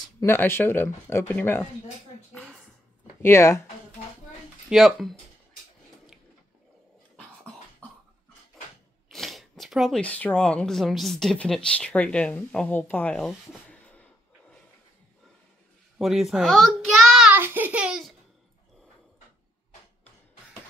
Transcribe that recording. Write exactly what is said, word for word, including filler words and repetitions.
No, I showed him. Open your mouth. Different taste Yeah. of the popcorn? Yep. It's probably strong because I'm just dipping it straight in a whole pile. What do you think? Oh gosh!